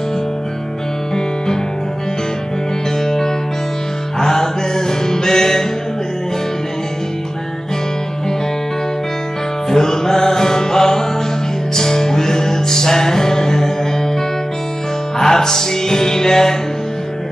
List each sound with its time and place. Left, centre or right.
3.0 s music: centre
9.7 s music: centre
15.1 s music: centre